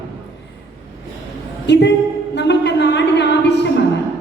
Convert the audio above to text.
ഇത് നമ്മൾക്ക് നാടിന് ആവശ്യമാണ്.